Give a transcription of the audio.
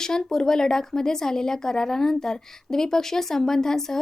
पूर्व लडाखमध्ये झालेल्या करारानंतर द्विपक्षीय संबंधांसह.